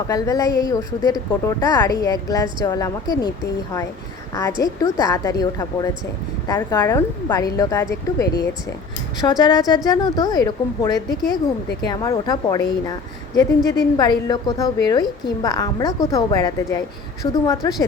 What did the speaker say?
সকালবেলায় এই ওষুধের কোটোটা আর এই এক গ্লাস জল আমাকে নিতেই হয়। আজ একটু তাড়াতাড়ি ওঠা পড়েছে, তার কারণ বাড়ির লোক আজ একটু বেরিয়েছে। সচরাচর জানো তো এরকম ভোরের দিকে ঘুম থেকে আমার ওঠা পড়েই না। যেদিন যেদিন বাড়ির লোক কোথাও বেরোয় কিংবা আমরা কোথাও বেড়াতে যাই, শুধুমাত্র।